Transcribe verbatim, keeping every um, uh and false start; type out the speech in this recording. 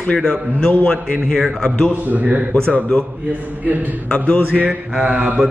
Cleared up, no one in here. Abdul's still here. What's up, Abdul? Yes, good. Abdul's here, uh, but